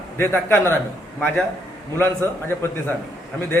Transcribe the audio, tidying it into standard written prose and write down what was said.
देहत्याग करणार आम्ही, माझ्या मुलांचं, माझ्या पत्नीचं आम्ही.